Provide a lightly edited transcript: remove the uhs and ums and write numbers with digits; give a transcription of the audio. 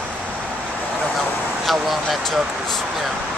I don't know how long that took. It was, you know,